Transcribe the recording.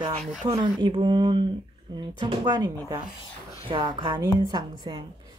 자, 무토는 이분 정관입니다. 자, 간인상생.